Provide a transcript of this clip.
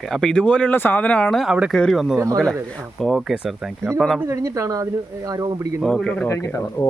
അപ്പോൾ ഇതുപോലെയുള്ള സാധനമാണ് അവിടെ കയറി വന്നത് നമുക്കല്ലേ? Okay sir, thank you. അപ്പോൾ കഴിഞ്ഞിട്ടാണ് അതിന് ആ രോഗം പിടിക്കുന്നത്. ഒരു കൊല്ലം കൂടെ കഴിഞ്ഞിട്ടാണ്.